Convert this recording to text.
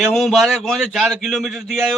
હું મારે કોને 4 કિલોમીટર થી આવ્યો.